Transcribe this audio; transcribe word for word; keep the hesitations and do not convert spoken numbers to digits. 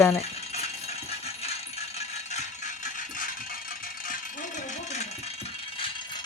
ಇದ್ದಾನೆ.